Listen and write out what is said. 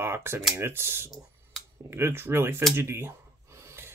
I mean, it's really fidgety.